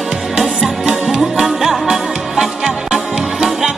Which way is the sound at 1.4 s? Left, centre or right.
Centre.